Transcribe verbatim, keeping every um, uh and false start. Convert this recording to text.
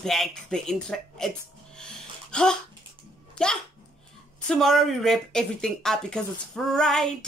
Back the intro. It's huh, yeah. Tomorrow we wrap everything up because it's Friday.